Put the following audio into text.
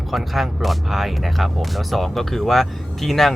ค่อนข้างปลอดภัยนะครับผมแล้ว 2 ก็คือว่าที่นั่ง